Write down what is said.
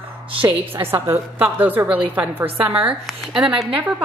shapes. I thought those were really fun for summer. And then I've never